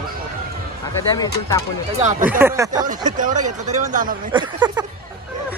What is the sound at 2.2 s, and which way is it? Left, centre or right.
Speech, centre.